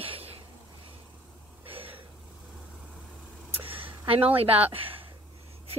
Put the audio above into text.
I'm only about